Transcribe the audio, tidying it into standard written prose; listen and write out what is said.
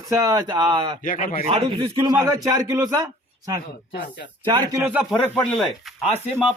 38 kilo माग 4 किलोचा, 4 किलोचा फरक पडलेला आहे. असे माप.